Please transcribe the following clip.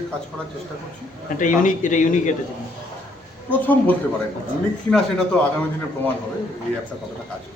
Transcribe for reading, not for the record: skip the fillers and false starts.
কাজ করার চেষ্টা করছি। এটা ইউনিক একটা জিনিস। প্রথম বলতে পারেন, ইউনিক কিনা সেটা তো আগামী দিনে প্রমাণ হবে এই অ্যাপটা কতটা কাজ।